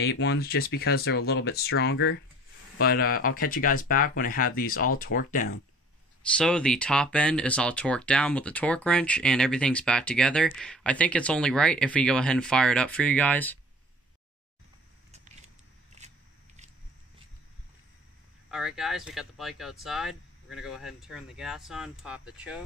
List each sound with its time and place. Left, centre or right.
0.0 s speech: left
6.3 s speech: centre
15.0 s a sound: centre
18.5 s speech: centre